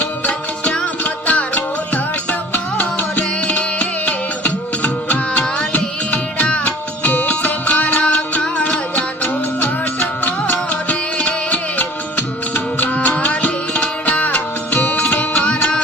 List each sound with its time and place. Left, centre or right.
0.0 s music: left